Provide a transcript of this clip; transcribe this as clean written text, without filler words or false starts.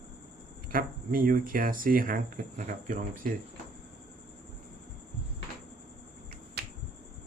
ครับมีอยู่แค่4หางนะครับพี่น้องพี่